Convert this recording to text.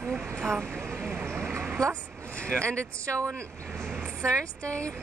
Europa Plus. Yeah. And it's shown Thursday.